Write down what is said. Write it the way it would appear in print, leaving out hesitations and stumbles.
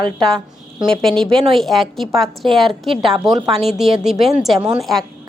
চালটা মেপে নেবেন, ওই একই পাত্রে আর কি ডাবল পানি দিয়ে দিবেন। যেমন এক